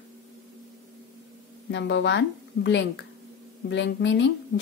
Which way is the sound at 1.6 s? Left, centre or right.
Left.